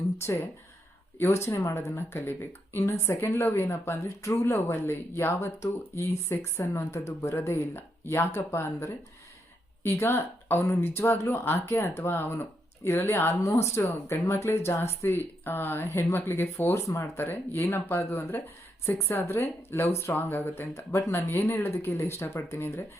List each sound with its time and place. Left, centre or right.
1.2 s speech: left
2.0 s speech: left
13.4 s speech: left
16.8 s speech: left
17.2 s speech: left
17.9 s speech: left
18.3 s speech: left
18.9 s speech: left